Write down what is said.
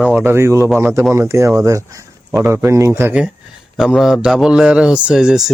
অর্ডারগুলো বানাতে বানাতে আমাদের অর্ডার পেন্ডিং থাকে। আমরা ডাবল লেয়ারে হচ্ছে এই যে।